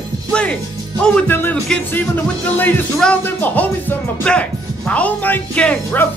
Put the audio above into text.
Playing. Oh, with the little kids, even with the ladies around them, my homies on my back. My whole my gang, rough.